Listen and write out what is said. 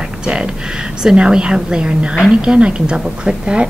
So now we have layer 9 again. I can double click that.